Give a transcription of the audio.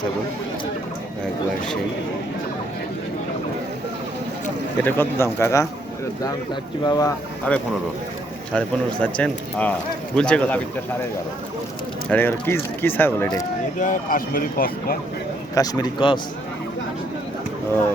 ছাগল একবার সেই। এটা কত দাম কাকা? এটার দাম চাচ্ছি বাবা 15.5। 15.5 চাচ্ছেন? হ্যাঁ। বলছে কত? 11.5। 11.5। কি কি ছাগল এটা? এটা কাশ্মীরি কসবা। কাশ্মীরি কস। ও।